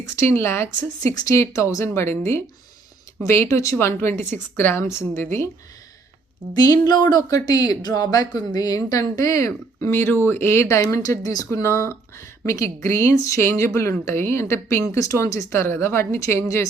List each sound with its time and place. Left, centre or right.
0.0 s a woman's voice: left
1.0 s a woman's voice: left
6.8 s speech: left
7.3 s speech: left
10.8 s speech: left
11.6 s a woman's voice: left
14.9 s speech: left